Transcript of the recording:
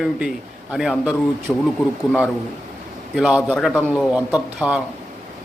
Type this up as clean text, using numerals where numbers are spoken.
ఏమిటి అని అందరూ చెవులు కొరుక్కున్నారు. ఇలా జరగటంలో.